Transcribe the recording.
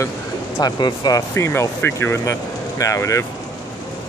Type of female figure in the narrative.